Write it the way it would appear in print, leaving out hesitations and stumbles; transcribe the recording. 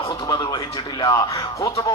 ഖുത്ബ നിർവഹിച്ചിട്ടില്ല. ഖുത്ബ.